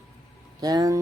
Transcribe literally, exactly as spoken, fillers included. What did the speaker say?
짠.